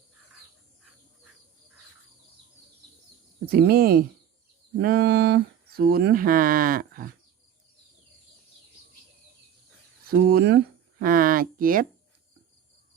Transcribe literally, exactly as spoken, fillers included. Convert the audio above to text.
สิมี หนึ่งศูนย์ห้าค่ะ ศูนย์ห้าเจ็ด